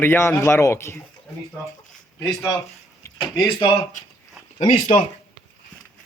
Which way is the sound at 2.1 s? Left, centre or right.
Left.